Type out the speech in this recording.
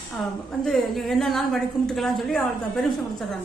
வந்து நீங்கள் என்னன்னாலும் பண்ணி கும்பிட்டுக்கலாம்னு சொல்லி அவளுக்கு பெர்மிஷன் கொடுத்துட்றாங்க.